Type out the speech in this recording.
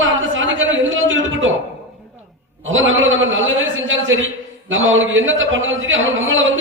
அந்த சாதிக்காரன் என்னதான் சொல்லிட்டு போட்டோம். அவன் நம்மள நம்ம நல்லதே செஞ்சாலும் சரி, நம்ம அவனுக்கு என்னத்தை பண்ணாலும் சரி, அவன் நம்மளை வந்து.